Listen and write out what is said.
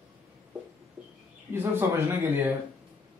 ये सब समझने के लिए है।